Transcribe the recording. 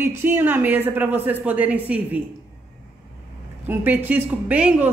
Bonitinho na mesa para vocês poderem servir. Um petisco bem gostoso.